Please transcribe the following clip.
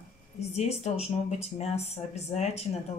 Здесь должно быть мясо, обязательно.